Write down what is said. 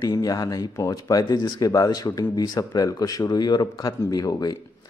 Team यहां नहीं पहुंच पाई थी, जिसके बाद शूटिंग 20 अप्रैल को शुरू हुई और अब खत्म भी हो गई।